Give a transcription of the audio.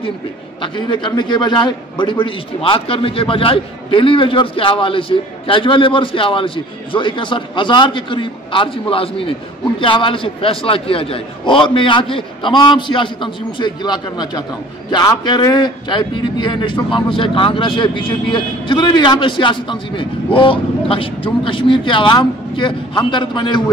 दिन पे तकरीरें करने के बजाय, बड़ी बड़ी इज्तिमाआत करने के बजाय, डेली वेजर्स के हवाले से, कैजुअल लेबर्स के हवाले से जो 61,000 के करीब आरजी मुलाजमीन है, उनके हवाले से फैसला किया जाए। और मैं यहाँ के तमाम सियासी तंजीमों से गिला करना चाहता हूँ कि आप कह रहे हैं, चाहे PDP है, नेशनल कॉन्फ्रेंस है, कांग्रेस है, BJP है, जितने भी यहाँ पे सियासी तंजीमें वो जम्मू कश्मीर के अवाम के हमदर्द बने हुए।